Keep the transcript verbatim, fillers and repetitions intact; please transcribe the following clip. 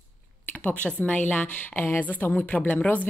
Poprzez maile został mój problem rozwiązany.